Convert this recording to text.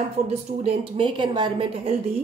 For the student, make environment healthy.